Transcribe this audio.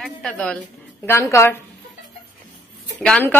একটা দল গান কর, গান কর।